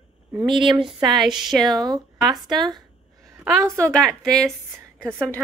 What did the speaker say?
Medium-sized shell pasta. I also got this because sometimes